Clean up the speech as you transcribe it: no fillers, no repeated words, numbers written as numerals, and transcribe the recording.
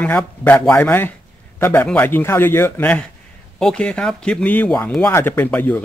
ครับ แบกไหวไหม ถ้าแบกไม่ไหวกินข้าวเยอะๆนะ โอเคครับ คลิปนี้หวังว่าจะเป็นประโยชน์